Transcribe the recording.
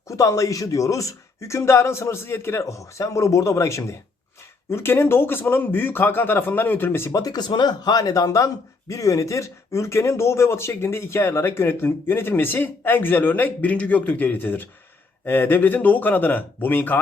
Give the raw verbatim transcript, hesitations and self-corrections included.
Kut anlayışı diyoruz. Hükümdarın sınırsız yetkileri. Oh, sen bunu burada bırak şimdi. Ülkenin doğu kısmının Büyük Hakan tarafından yönetilmesi, batı kısmını hanedandan biri yönetir. Ülkenin doğu ve batı şeklinde ikiye ayrılarak yönetil- yönetilmesi en güzel örnek birinci Göktürk Devleti'dir. E, devletin doğu kanadını Bumin Kağan